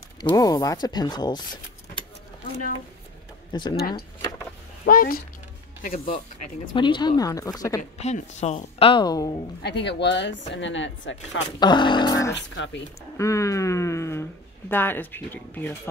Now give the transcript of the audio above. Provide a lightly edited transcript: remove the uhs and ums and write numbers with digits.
Ooh, lots of pencils. Oh no. Is it not? What? Like a book. I think it's What are you talking about? It looks like a pencil. Oh. I think it was, and then it's a copy. Like an artist's copy. That is beautiful.